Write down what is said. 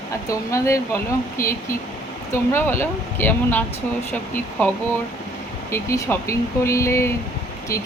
আর তোমাদের বলো কে কি, তোমরা বলো কেমন আছো, সব কি খবর, কে কি শপিং করলে, কে।